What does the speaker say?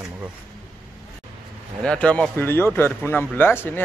Ini ada Mobilio 2016, ini